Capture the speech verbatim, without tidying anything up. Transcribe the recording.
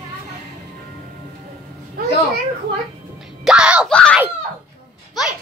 Go. Can I record? Go fight! Fight!